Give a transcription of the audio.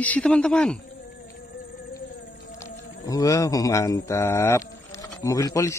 Teman-teman. Wow, mantap. Mobil polisi.